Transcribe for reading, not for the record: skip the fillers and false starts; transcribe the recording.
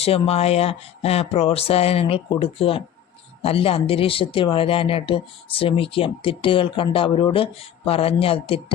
ആവശ്യമായ പ്രോത്സാഹനങ്ങൾ കൊടുക്കുക. നല്ല അന്തരീക്ഷത്തിൽ വളരാനായിട്ട് ശ്രമിക്കുക. തെറ്റുകൾ കണ്ടാൽ അവരോട് പറഞ്ഞ് അത്.